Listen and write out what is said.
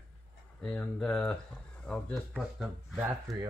And I'll just put the battery